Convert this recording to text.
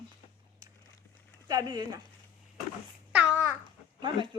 แซ่บอีหลีน่ะ ต่อ มาแม่